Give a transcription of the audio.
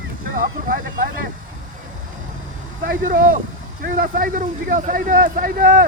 재윤아 앞으로 가야 돼, 가야 돼. 사이드로. 재윤아 사이드로 움직여. 사이드, 사이드.